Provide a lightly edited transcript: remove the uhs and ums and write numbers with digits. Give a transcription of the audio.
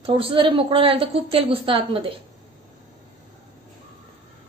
थोडंसं जरी मोकळं राहिलं तर खूप तेल घुसतं आतमध्ये.